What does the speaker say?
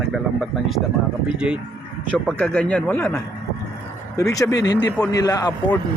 Naglalambat ng isda, mga ka-PJ. So pagka ganyan, wala na. Ibig sabihin, hindi po nila afford.